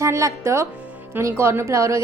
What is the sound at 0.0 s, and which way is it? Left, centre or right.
A woman's voice, right.